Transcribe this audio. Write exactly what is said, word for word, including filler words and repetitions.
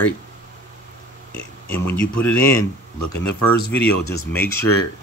Right. And when you put it in, look in the first video, just make sure.